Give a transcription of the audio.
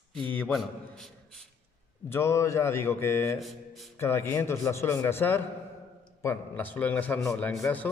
Y bueno, yo ya digo que cada 500 la suelo engrasar. Bueno, la suelo engrasar no, la engraso.